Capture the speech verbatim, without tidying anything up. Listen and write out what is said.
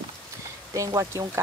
Tengo aquí un